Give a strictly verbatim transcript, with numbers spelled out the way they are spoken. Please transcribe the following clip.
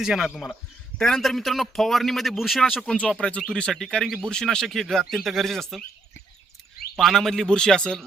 येणार तुम्हाला. त्यानंतर मित्रांनो, फवारणीमध्ये बुरशीनाशक कोणचं वापरायचं तुरीसाठी? कारण की बुरशीनाशक हे ग- अत्यंत गरजेचं असतं. पानामधली बुरशी असेल.